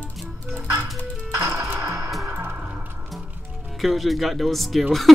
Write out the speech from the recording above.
Coach ain't got no skill.